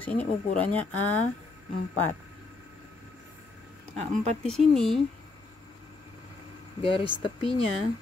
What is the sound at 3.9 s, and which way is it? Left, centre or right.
Speech, right.